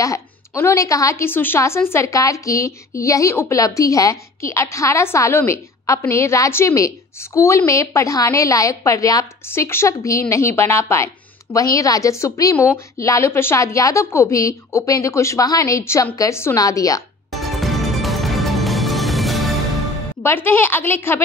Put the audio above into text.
है। उन्होंने कहा कि सुशासन सरकार की यही उपलब्धि है कि 18 सालों में अपने राज्य में स्कूल में पढ़ाने लायक पर्याप्त शिक्षक भी नहीं बना पाए। वहीं राजद सुप्रीमो लालू प्रसाद यादव को भी उपेंद्र कुशवाहा ने जमकर सुना दिया। बढ़ते हैं अगले खबर।